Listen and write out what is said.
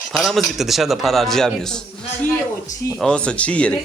Paramız bitti, dışarıda para harcayamıyoruz. Çiğ o çiğ. Olsun, çiğ yerik.